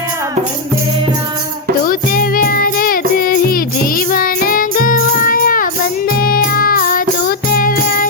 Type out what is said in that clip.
बंदेआ। तू ते व्यर्थ ही जीवन गवाया बंदेआ, तू ते।